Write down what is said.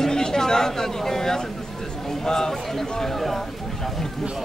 Ještě dál tady to, já jsem to sice zkoumal, zkoušel.